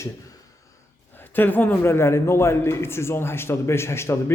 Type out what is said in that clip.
Telefon nömrələri 050 310 85 81.